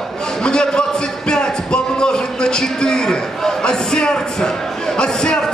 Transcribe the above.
Мне 25 помножить на 4, а сердце.